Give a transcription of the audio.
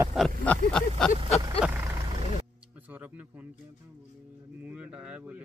सौरभ ने फोन किया था, बोले मूवमेंट आया है, बोले।